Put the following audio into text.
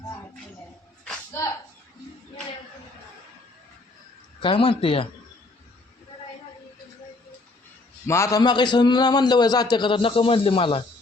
काय म्हणते या? मग आता मग म्हणलं वय जाते का, तर नको म्हणले मला.